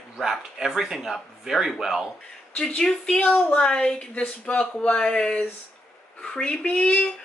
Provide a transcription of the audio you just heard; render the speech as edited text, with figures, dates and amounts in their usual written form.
Wrapped everything up very well. Did you feel like this book was creepy?